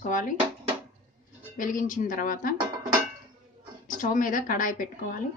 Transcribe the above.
వెలిగించిన తర్వాత స్టవ్ మీద కడాయి పెట్టుకోవాలి.